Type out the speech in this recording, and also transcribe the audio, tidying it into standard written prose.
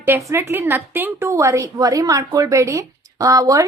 Definitely nothing to worry, worry ಮಾಡ್ಕೊಳ್ಬೇಡಿ. World.